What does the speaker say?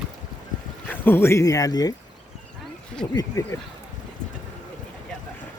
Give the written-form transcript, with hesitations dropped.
वहिनी आली आहे. वहिनी.